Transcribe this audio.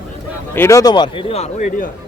এটাও তোমার?